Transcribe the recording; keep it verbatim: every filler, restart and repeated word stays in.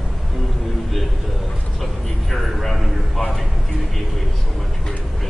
Who knew that uh, something you carry around in your pocket could be the gateway to so much great adventure?